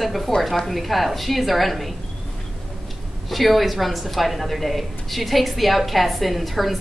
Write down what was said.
Said before, talking to Kyle, she is our enemy. She always runs to fight another day. She takes the outcasts in and turns